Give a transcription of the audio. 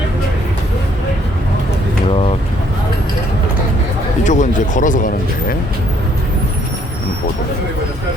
이렇게 이쪽은 이제 걸어서 가는데 보도.